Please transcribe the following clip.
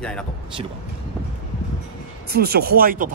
たいなと。シルバー、通称ホワイト。